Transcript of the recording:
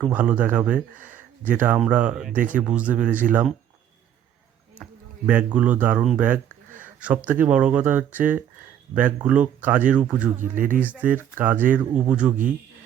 ভালো দেখাবে, যেটা আমরা দেখে বুঝতে পেরেছিলাম। ব্যাগগুলো দারুণ ব্যাগ। সবথেকে বড় কথা হচ্ছে ব্যাগগুলো কাজের উপযোগী, লেডিসদের কাজের উপযোগী।